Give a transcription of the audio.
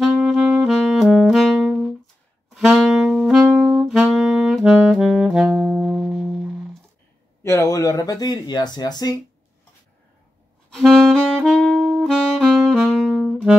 Y ahora vuelve a repetir y hace así.